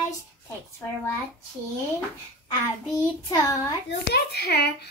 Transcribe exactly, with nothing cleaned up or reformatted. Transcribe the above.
Thanks for watching. Abby Thought. Look at her.